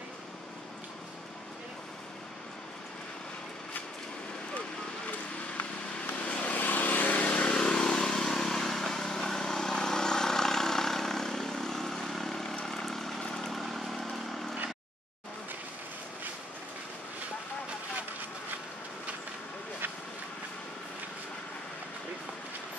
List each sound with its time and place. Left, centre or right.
5.6 s vehicle: left
7.2 s vehicle: left; by 14.4 s centre